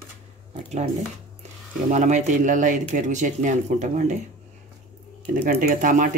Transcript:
అట్లా అండి. ఇక మనమైతే ఇళ్ళల్లో ఇది పెరుగు చట్నీ అనుకుంటామండి. ఎందుకంటే ఇక టమాటా.